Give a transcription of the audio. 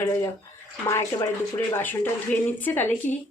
মা একেবারে দুপুরের বাসনটা ধুয়ে নিচ্ছে, তাহলে কি।